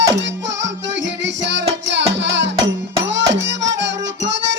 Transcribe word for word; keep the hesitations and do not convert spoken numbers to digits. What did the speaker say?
ಕುಂತು ಹಿಡಿಸ್ಯಾರ ಜಾಲ. ಕೂಲಿ ಮಾಡೋರು. ಕುದುರೆ.